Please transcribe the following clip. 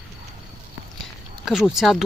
Кажу, ця.